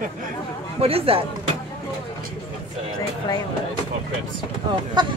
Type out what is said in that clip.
What is that? It's for crepes. Oh.